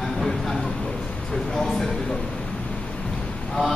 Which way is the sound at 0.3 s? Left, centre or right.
Centre.